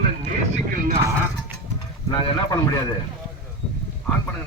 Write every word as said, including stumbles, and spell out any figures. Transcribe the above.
நேசிக்கணும்னா நாங்க என்ன பண்ண முடியாது? ஆன் பண்ணுங்க.